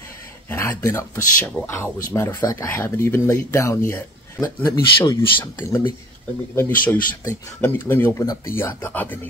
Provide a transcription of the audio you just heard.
And I've been up for several hours. Matter of fact, I haven't even laid down yet. Let me show you something. Let me show you something. Let me open up the oven.